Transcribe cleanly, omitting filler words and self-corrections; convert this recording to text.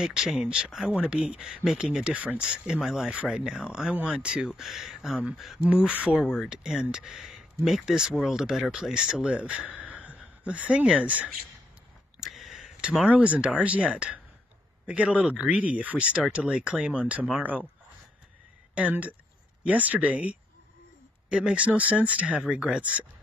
Make change. I want to be making a difference in my life right now. I want to move forward and make this world a better place to live. The thing is, tomorrow isn't ours yet. We get a little greedy if we start to lay claim on tomorrow. And yesterday, it makes no sense to have regrets.